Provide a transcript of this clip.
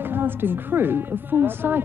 Cast and crew of Full Cycle.